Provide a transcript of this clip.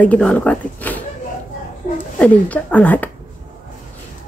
ነው አልኳት። እኔ እንጃ አላውቅም።